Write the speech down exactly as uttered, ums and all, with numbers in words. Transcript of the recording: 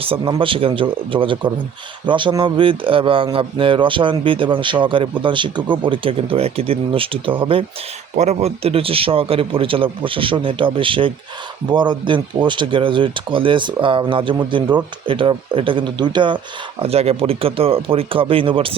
WhatsApp number, সেখানে যোগাযোগ করবেন। রসায়নবিদ এবং আপনি রসায়নবিদ এবং সহকারী প্রধান শিক্ষকও পরীক্ষা কিন্তু একই দিন অনুষ্ঠিত হবে। পরবর্তী রয়েছে সহকারী পরিচালক প্রশাসন, এটা হবে Sheikh বহরুদ্দিন post graduate college, Nazimuddin road. এটা এটা কিন্তু দুইটা জায়গায় পরীক্ষা তো পরীক্ষা হবে ইউনিভার্সিটি।